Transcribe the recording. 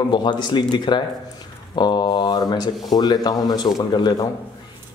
बहुत ही स्लीक दिख रहा है। और मैं इसे खोल लेता हूँ, मैं इसे ओपन कर लेता हूँ।